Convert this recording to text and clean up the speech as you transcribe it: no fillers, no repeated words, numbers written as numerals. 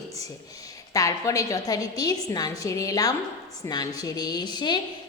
হচ্ছে। তারপরে যথারীতি স্নান সেরে এলাম। স্নান সেরে এসে।